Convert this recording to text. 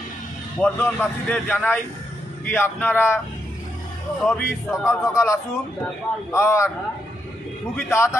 বর্ধমানবাসীদের জানাই কি আপনারা সবই সকাল সকাল আসুন আর খুবই তাড়াতাড়ি।